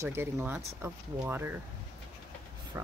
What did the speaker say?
Are getting lots of water from.